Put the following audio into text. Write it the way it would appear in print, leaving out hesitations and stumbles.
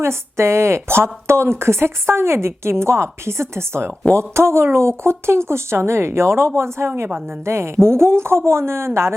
했을 때 봤던 그 색상의 느낌과 비슷했어요. 워터글로우 코팅 쿠션을 여러 번 사용해봤는데 모공 커버는 나름